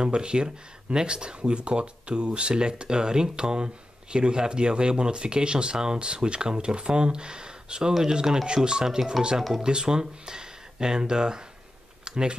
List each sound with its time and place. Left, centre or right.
0.0 s speech: right